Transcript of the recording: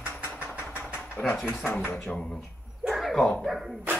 Raczej sam zaciągnąć. Kot.